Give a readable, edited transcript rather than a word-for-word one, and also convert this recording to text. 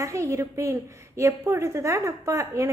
இருப்பேன். எப்பொழுதுதான் அப்பா.